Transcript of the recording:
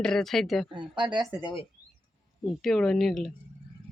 पांढऱ्याच आहे त्या. पांढरे असते त्या वय. पिवळं निघलं.